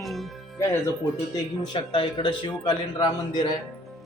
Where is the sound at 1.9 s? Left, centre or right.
Left.